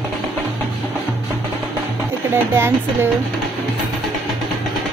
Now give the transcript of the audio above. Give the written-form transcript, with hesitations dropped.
ఇక్కడ డ్యాన్సులు.